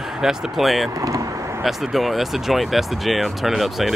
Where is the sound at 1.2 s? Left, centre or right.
Right.